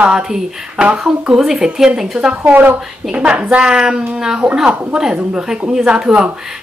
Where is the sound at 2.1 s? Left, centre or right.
Right.